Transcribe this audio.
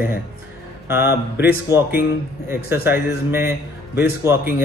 हैं। Brisk walking exercises में brisk walking.